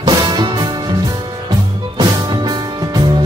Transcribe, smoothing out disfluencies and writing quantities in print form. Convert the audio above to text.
(no speech)